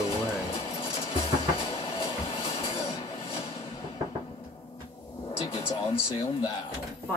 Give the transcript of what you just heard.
Away. Tickets on sale now.